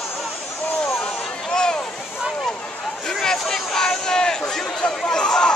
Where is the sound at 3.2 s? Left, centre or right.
Centre.